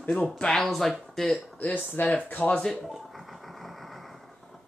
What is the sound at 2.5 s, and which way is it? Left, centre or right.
Speech, centre.